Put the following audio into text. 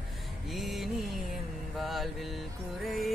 இனி என் வாழ்வில் குறை.